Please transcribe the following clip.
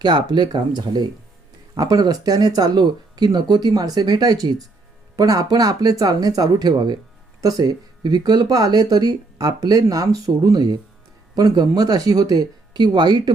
की आपले काम झाले. आपण रस्त्याने चाललो की नको ती माणसे भेटायचीच, पण आपण आपले चालणे चालू ठेवावे. तसे विकल्प आले तरी आपले नाम सोडू नये. पण गंमत अशी होते की वाईट.